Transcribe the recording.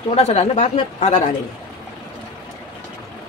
थोड़ा सा डालना, बाद में आधा डालेंगे।